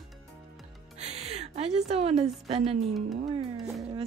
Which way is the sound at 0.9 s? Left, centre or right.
Right.